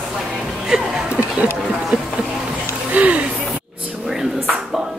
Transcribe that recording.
So we're in the spa.